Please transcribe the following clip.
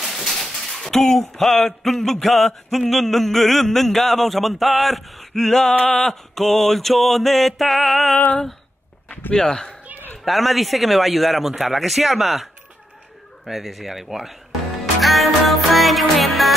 Vamos a montar la colchoneta. Mírala. La Alma dice que me va a ayudar a montarla. ¿Que sí, Alma? Me dice sí, al igual.